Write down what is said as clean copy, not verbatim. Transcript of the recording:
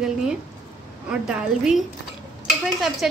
है और दाल भी। तो फ्रेंड्स अब।